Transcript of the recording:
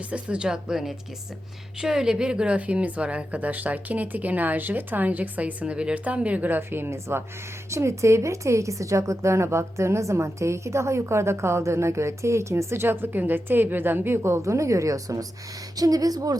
Sıcaklığın etkisi. Şöyle bir grafiğimiz var arkadaşlar. Kinetik enerji ve tanecik sayısını belirten bir grafiğimiz var. Şimdi T1, T2 sıcaklıklarına baktığınız zaman T2 daha yukarıda kaldığına göre T2'nin sıcaklık yönünde T1'den büyük olduğunu görüyorsunuz. Şimdi biz burada